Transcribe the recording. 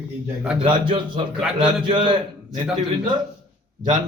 এই জায়গায়? রাজ্য সরকার, রাজ্য নেতৃবৃন্দ যান।